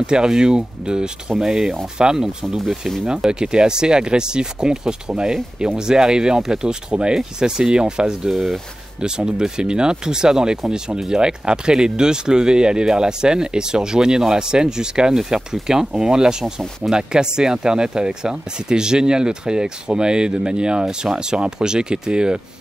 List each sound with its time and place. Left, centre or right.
0.0 s speech: centre
8.3 s speech: centre
9.0 s speech: centre